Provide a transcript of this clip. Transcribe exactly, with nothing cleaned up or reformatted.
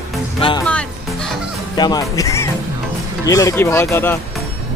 हाँ। क्या मार? ये लड़की बहुत ज़्यादा।